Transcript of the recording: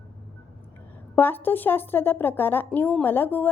ವಾಸ್ತುಶಾಸ್ತ್ರದ ಪ್ರಕಾರ ನೀವು ಮಲಗುವ.